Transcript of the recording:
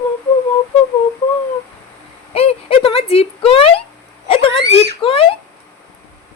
বাবা বাবা বাবা, এই এই তোমার জিপ কই? এই তোমার জিপ কই?